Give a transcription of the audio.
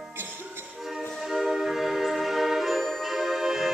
(no speech)